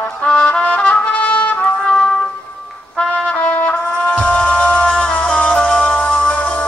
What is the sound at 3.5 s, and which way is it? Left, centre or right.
Music, left.